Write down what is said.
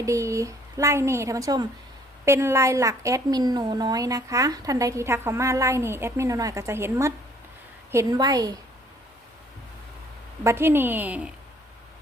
ดีไลน์นี่ท่านผู้ชม เป็นลายหลักแอดมินหนูน้อยนะคะ ท่านใดที่ทักเข้ามาไลน์นี่แอดมินหนูน้อยก็จะเห็นหมด เห็นไว บัดที่นี่